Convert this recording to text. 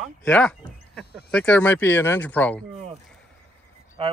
Yeah. I think there might be an engine problem. All right.